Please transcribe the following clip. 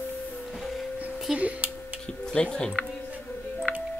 Keep clicking.